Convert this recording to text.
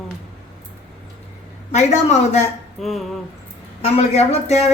மைதா மாவு தான். நம்மளுக்கு எவ்வளோ தேவை.